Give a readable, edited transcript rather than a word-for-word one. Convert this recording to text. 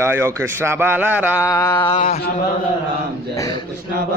Jaya Krishna Balaram. Balaram Jaya Krishna.